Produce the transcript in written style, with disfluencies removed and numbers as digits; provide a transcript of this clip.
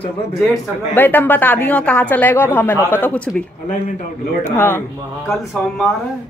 जेठ चल रहा। भाई तुम बता दियो कहाँ चलेगा, अब हमें ना पता कुछ भी। Alignment out. हाँ। कल सोमवार है।